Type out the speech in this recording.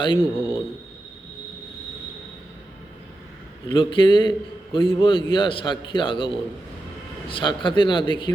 যাইমু ভবন। লোকেরে কহিব গিয়া সাক্ষীর আগমন, সাক্ষাতে না দেখিলে।